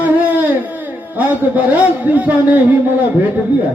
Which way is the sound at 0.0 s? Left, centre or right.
Right.